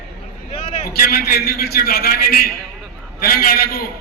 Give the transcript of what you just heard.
ముఖ్యమంత్రి ఎందుకు పిలిచిండు అదానీని తెలంగాణకు?